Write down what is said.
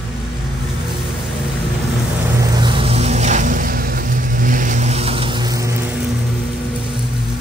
(no speech)